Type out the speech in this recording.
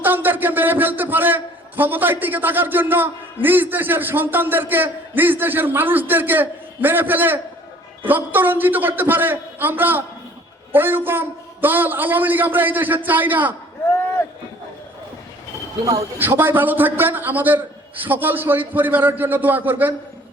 সন্তানদেরকে মেরে ফেলতে পারে ক্ষমতায় টিকে থাকার জন্য, নিজ দেশের সন্তানদেরকে, নিজ দেশের মানুষদেরকে মেরে ফেলে রক্তরঞ্জিত করতে পারে, আমরা ওইরকম দল আওয়ামী লীগ আমরা এই দেশে চাই না। সবাই ভালো থাকবেন, আমাদের সকল শহীদ পরিবারের জন্য দোয়া করবেন।